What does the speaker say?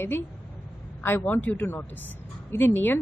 ఇది I want you to notice. ఇది.